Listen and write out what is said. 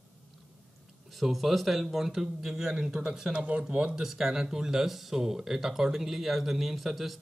So first I want to give you an introduction about what the scanner tool does. So it accordingly, as the name suggests,